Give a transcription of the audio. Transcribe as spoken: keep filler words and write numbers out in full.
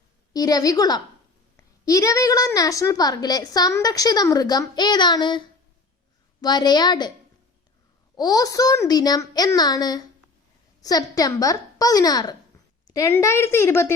Eravikulam. Eravikulam national പാർക്കിലെ സംരക്ഷിത മൃഗം ഏതാണ്? വരയാട്. ഓസോൺ ദിനം എന്നാണ്? സെപ്റ്റംബർ പതിനാറ്. രണ്ടായിരത്തി ഇരുപത്തി.